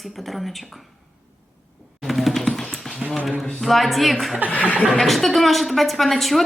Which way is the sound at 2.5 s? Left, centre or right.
Centre.